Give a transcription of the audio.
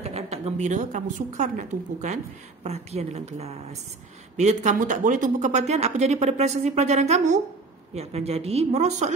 Keadaan tak gembira, kamu sukar nak tumpukan perhatian dalam kelas. Bila kamu tak boleh tumpukan perhatian, apa jadi pada prestasi pelajaran kamu? Ya, akan jadi merosot.